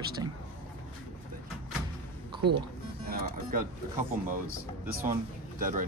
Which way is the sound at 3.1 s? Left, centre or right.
Right.